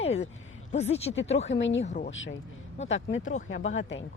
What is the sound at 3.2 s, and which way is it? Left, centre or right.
Speech, left.